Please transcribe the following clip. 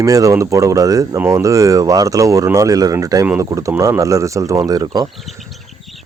இதை வந்து போடக்கூடாது. நம்ம வந்து வாரத்தில் ஒரு நாள் இல்லை 2 டைம் வந்து கொடுத்தோம்னா நல்ல ரிசல்ட் வந்து இருக்கும்.